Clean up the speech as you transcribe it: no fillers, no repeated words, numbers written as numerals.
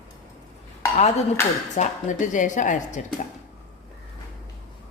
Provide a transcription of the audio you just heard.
ആദ്യം ഒന്ന് പൊടിച്ചാൽ, എന്നിട്ട് ശേഷം അരച്ചെടുക്കാം.